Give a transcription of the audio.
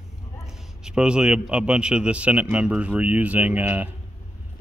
Supposedly a bunch of the Senate members were using